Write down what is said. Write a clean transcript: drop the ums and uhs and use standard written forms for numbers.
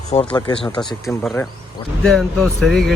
Fourth location ಹತ್ರ ಸಿಗ್ತೀನಿ ಬರ್ರಿ. ನಿದ್ದೆ ಅಂತೂ ಸರಿ.